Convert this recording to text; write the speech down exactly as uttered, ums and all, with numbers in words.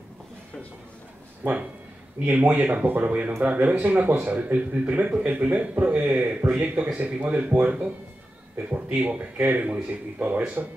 Bueno, ni el muelle tampoco lo voy a nombrar. Le voy a decir una cosa, el, el primer, el primer pro, eh, proyecto que se firmó del puerto, deportivo, pesquero y municipio y todo eso,